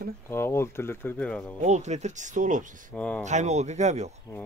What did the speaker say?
Ha, 6 litr beradi. 6 litr чисто olyapsiz. Ha. Qaymog'iga gap yo'q.